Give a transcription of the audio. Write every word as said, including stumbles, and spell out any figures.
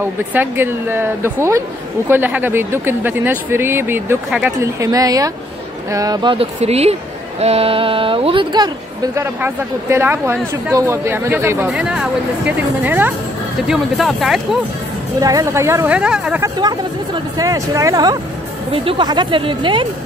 وبتسجل دخول وكل حاجة، بيدوك الباتيناج free، بيدوك حاجات للحماية، آه، بادك free، آه، وبتجرب بتجرب حظك وبتلعب. وهنشوف جوه بيعملوا إيه برضه. من هنا أو ال skating من هنا، تديهم البطاقة بتاعتكم، والعيال غيروا هنا. أنا خدت واحدة بس لسه ما لبستهاش، والعيال اهو، وبيدوكوا حاجات للرجلين.